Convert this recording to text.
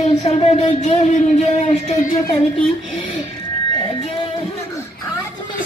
संपवते. जय हिंद, जय महाराष्ट्र, जय सावित्री, जय. आज मी.